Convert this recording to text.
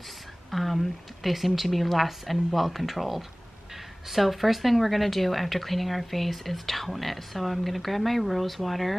They seem to be less and well controlled. So first thing we're gonna do after cleaning our face is tone it. So I'm gonna grab my rose water.